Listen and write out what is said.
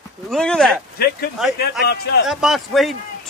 Look at that. Jake couldn't pick that box up. That box weighed